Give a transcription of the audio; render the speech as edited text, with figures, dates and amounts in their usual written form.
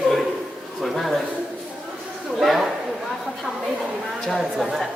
ดูดิสวยมากเลย แล้ว หรือว่าเขาทำได้ดีมาก ใช่สวยมาก